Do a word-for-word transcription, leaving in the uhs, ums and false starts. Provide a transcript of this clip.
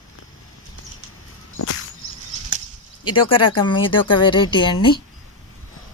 ఇదొక రకం, ఇదొక వెరైటీ అండి.